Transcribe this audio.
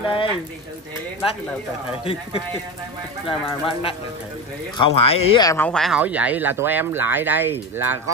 Đây. Đắt đâu từ thiện. Nay mai bán đắt từ thiện. Không phải, ý em không phải hỏi vậy, là tụi em lại đây là có.